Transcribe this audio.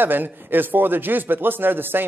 Is for the Jews. But listen, they're the same.